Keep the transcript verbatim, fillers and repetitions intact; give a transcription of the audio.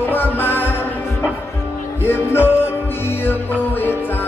Our mind, give no fear for its.